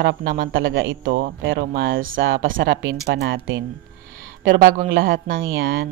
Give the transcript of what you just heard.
Sarap naman talaga ito, pero mas pasarapin pa natin. Pero bago ang lahat ng yan,